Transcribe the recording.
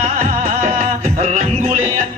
రంగులే.